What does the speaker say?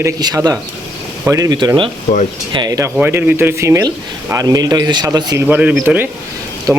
এটা কি সাদা হোয়াইটের ভিতরে না? হোয়াইট। হ্যাঁ, এটা হোয়াইটের ভিতরে ফিমেল, আর মেলটা হচ্ছে সাদা সিলভারের ভিতরে। তো।